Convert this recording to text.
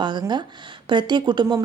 భాగంగా ప్రతి కుటుంబం.